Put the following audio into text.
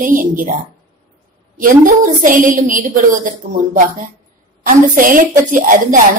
என்கிறார். எந்த ஒரு செயலிலும் ஈடுபடுவதற்கு முன்பாக அந்த செயலை பற்றி அறிந்த.